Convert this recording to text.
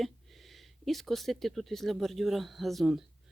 І скосити тут після бордюра газон.